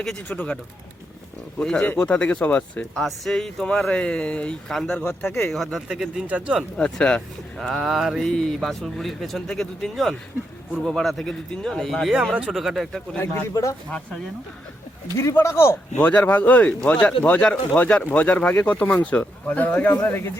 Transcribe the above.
রেখেছি ছোটখাটো। কোথা থেকে সব আসছে? আসছে এই তোমার এই কান্দার ঘর থেকে, ঘর থেকে 3-4 জন। আচ্ছা। আর এই বাসুরগুড়ির পেছন থেকে 2-3 জন, পূর্বপাড়া থেকে 2-3 জন, এই নিয়ে আমরা ছোটখাটো একটা করে। ভজার ভাগ, ওই ভজার ভাগে কত মাংস? ভজার ভাগে আমরা রেখেছি।